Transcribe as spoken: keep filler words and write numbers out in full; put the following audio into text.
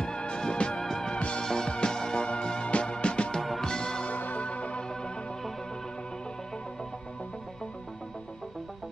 (no speech)